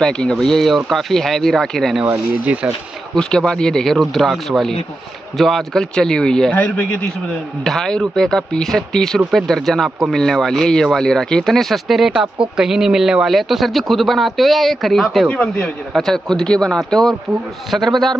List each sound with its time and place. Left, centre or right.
0.0 s speech: centre
2.4 s speech: centre
3.2 s speech: centre
6.5 s a man's voice: left
7.6 s speech: centre